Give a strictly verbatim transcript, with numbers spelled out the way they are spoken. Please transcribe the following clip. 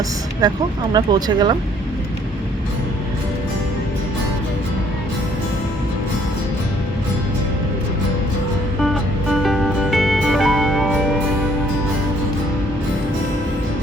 দেখো আমরা পৌঁছে গেলাম।